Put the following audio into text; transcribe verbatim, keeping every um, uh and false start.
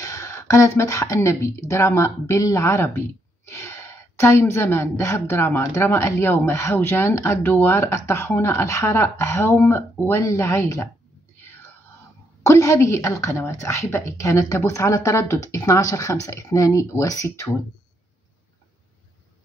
قناة مدح النبي، دراما بالعربي، تايم زمان، ذهب دراما، دراما اليوم، هوجان، الدوار، الطاحونة، الحارة، هوم والعيلة. كل هذه القنوات أحبائي كانت تبث على التردد اثني عشر خمسة اثنين وستين.